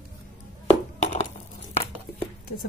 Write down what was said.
त्याचं.